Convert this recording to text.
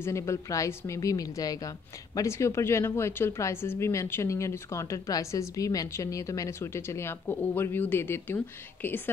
Reasonable price में भी मिल जाएगा। बट इसके ऊपर जो है ना वो एक्चुअल प्राइसेस भी मेंशन नहीं है, डिस्काउंटेड प्राइसेस भी मेंशन नहीं है। तो मैंने सोचा चलिए आपको ओवरव्यू दे देती हूँ कि इस।